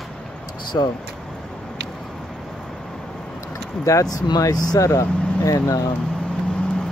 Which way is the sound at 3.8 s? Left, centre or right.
Left.